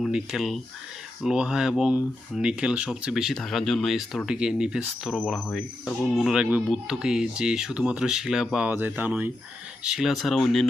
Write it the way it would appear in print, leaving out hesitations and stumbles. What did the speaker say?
Nickel. লোহা এবং nickel সবচেয়ে বেশি থাকার জন্য এই স্তরটিকে নিফেস স্তরও বলা হয়। তারপর মনে রাখবে, ভূত্বকে যে শুধুমাত্র শিলা পাওয়া যায় তা নয়, শিলা ছাড়া অন্যান্য।